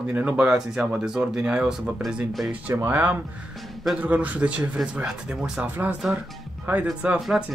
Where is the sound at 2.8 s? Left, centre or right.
Right.